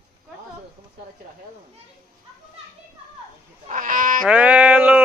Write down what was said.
Nossa, como os caras tiram relo, mano? Hello!